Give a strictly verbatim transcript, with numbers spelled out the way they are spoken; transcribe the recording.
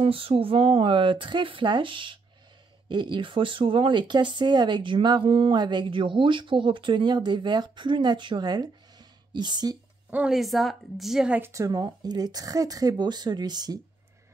Sont souvent euh, très flash et il faut souvent les casser avec du marron, avec du rouge pour obtenir des verts plus naturels. Ici, on les a directement. Il est très très beau celui-ci.